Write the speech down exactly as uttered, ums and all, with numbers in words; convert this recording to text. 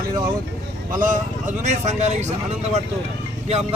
आलेलो आहोत. मला अजूनही सांगायला आनंद वाटतो की आमदार.